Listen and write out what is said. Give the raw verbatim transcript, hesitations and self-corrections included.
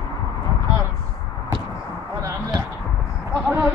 طالع مليح.